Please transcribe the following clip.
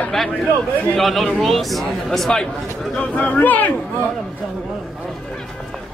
Back. Y'all know the rules. Let's fight.